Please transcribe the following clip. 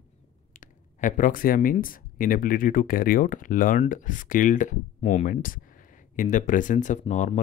Apraxia means inability to carry out learned skilled movements in the presence of normal